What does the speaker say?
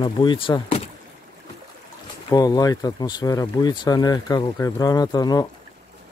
На Буица. По лајт атмосфера Буица, не како кај браната, но.